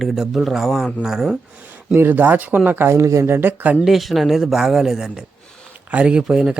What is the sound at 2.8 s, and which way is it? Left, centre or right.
Speech, right.